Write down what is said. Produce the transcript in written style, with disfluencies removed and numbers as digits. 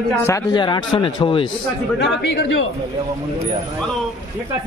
7826.